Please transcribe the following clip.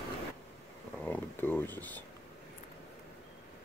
What I'm gonna do is just